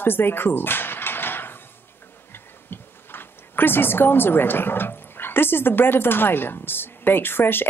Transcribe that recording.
As they cool. Chrissie's scones are ready. This is the bread of the Highlands, baked fresh.